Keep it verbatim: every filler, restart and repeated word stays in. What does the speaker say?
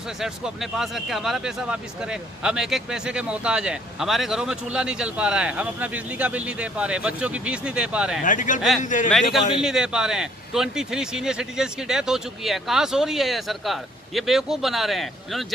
Assets को अपने पास रख के हमारा पैसा वापस करें। हम एक एक पैसे के मोहताज हैं, हमारे घरों में चूल्हा नहीं जल पा रहा है, हम अपना बिजली का बिल नहीं दे पा रहे, बच्चों की फीस नहीं दे पा रहे हैं, मेडिकल बिल नहीं दे रहे, मेडिकल बिल नहीं दे पा रहे हैं। Twenty three senior citizens की डेथ हो चुकी है। कहाँ सो रही है ये सरकार? ये बेवकूफ़ बना रहे हैं इन्होंने।